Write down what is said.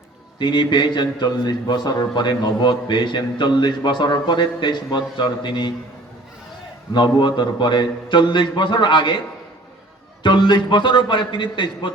তিনি পেয়েছেন 40 বছরের পরে নবুয়ত পেয়েছেন, 40 বছরের পরে 23 বছর তিনি নবুয়তের পরে, 40 বছর আগে, 40 বছরের পরে তিনি 23।